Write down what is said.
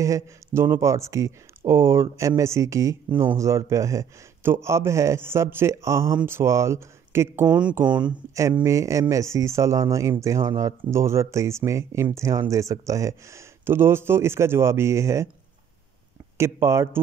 है दोनों पार्ट्स की और MSc की 9,000 रुपया है। तो अब है सबसे अहम सवाल कि कौन कौन MA MSc सालाना इम्तिहानात 2023 में इम्तिहान दे सकता है। तो दोस्तों, इसका जवाब ये है कि पार्ट 2।